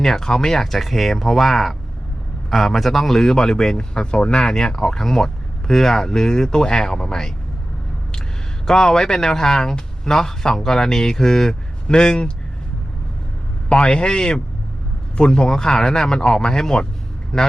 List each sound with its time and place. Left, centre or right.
0.0 s speech: centre; by 4.4 s left
4.4 s speech: centre
8.6 s speech: centre
13.7 s speech: left